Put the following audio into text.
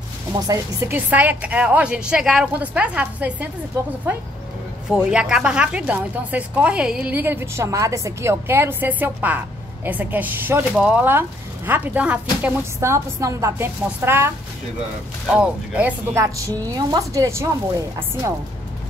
Vou mostrar. Isso aqui sai. Ó, gente, chegaram quantas peças, Rafa? 600 e poucos, não foi? Foi. E acaba rapidão. Então vocês correm aí, liga de videochamada. Esse aqui, ó, quero ser seu par. Essa aqui é show de bola. Rapidão, Rafinha, que é muita estampa, senão não dá tempo de mostrar. Ó, essa do gatinho. Mostra direitinho, amor. É assim, ó.